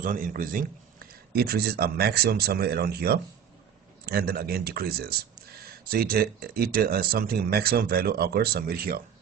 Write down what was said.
On increasing. It reaches a maximum somewhere around here and then again decreases. So it something maximum value occurs somewhere here.